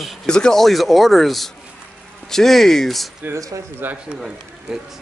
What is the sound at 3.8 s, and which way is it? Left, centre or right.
Speech, right.